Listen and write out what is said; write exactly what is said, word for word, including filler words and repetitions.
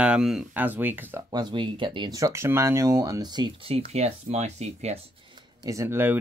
Um, as we as we get the instruction manual and the C P S, my C P S isn't loaded.